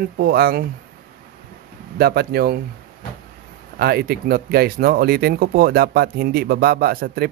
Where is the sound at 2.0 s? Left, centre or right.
Right.